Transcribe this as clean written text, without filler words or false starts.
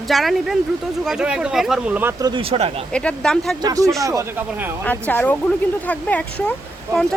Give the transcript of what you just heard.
যারা নেবেন দ্রুত যোগাযোগ করবেন। অফার মূল্য মাত্র 200 টাকা। এটার দাম থাকবে 200। কাপড়, হ্যাঁ। আচ্ছা, আর ওগুলো কিন্তু থাকবে 150।